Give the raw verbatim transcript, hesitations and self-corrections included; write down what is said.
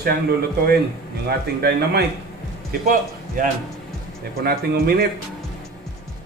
Siyang lulutuin yung ating dynamite. Okay po, yan. Yan po natin uminit.